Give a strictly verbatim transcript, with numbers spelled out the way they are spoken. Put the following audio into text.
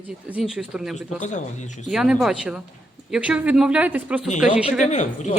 З іншої сторони, будь ласка. Тож показав вам з іншої Я не сторони. бачила. Якщо ви відмовляєтесь, просто Ні, я вам скажіть, що ви. пред'явив, будь ласка.